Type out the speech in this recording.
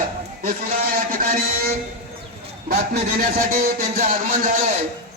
हे सुद्धा या ठिकाणी बातमी देण्यासाठी त्यांचं आगमन झालंय.